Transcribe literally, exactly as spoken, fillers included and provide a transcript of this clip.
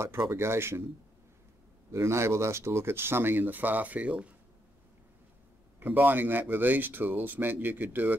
Propagation that enabled us to look at summing in the far field. Combining that with these tools meant you could do a